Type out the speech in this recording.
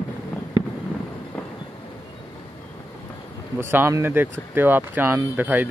वो सामने देख सकते हो आप, चांद दिखाई।